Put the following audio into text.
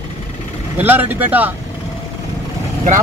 Yellareddypet.